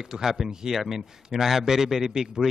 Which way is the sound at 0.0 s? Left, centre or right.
Centre.